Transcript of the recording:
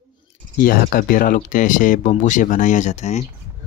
यहाँ का बेरा लोग तो ऐसे बम्बू से बनाया जाता है।